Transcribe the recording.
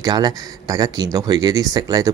家呢，大家見到佢嘅啲色呢都。